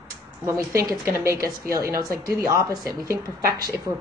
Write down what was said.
When we think it's going to make us feel, it's like do the opposite. We think perfection, if we're